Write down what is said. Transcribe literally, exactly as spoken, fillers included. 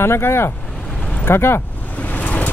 खाना खाया काका?